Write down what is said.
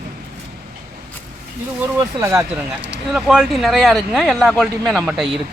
இது ஒரு வருஷத்தில் காய்ச்சிருங்க. இதில் குவாலிட்டி நிறையா இருக்குங்க. எல்லா குவாலிட்டியுமே நம்மகிட்ட இருக்குது.